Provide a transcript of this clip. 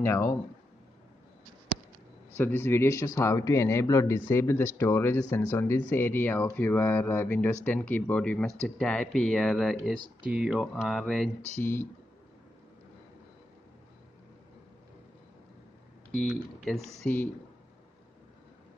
Now, so this video shows how to enable or disable the storage sensor on this area of your Windows 10 keyboard. You must type here STORAGE SC.